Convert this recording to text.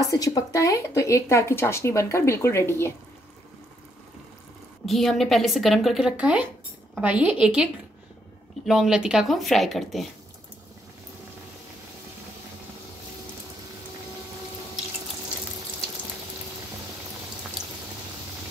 से चिपकता है तो एक तार की चाशनी बनकर बिल्कुल रेडी है। घी हमने पहले से गर्म करके रखा है। अब आइए एक एक लौंग लतिका को हम फ्राई करते हैं।